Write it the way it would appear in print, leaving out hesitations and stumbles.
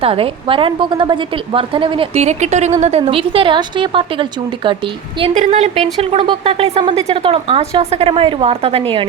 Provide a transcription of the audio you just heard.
വരാൻ പോകുന്ന ബജറ്റിൽ വർധനവിന് തിരക്കിട്ടൊരുങ്ങുന്നതെന്നും വിവിധ രാഷ്ട്രീയ പാർട്ടികൾ ചൂണ്ടിക്കാട്ടി. എന്നിരുന്നാലും പെൻഷൻ ഗുണഭോക്താക്കളെ സംബന്ധിച്ചിടത്തോളം ആശ്വാസകരമായ ഒരു വാർത്ത തന്നെയാണ്.